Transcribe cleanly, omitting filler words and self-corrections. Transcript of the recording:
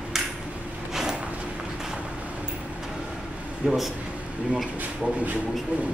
Я вас немножко толкну в другую сторону.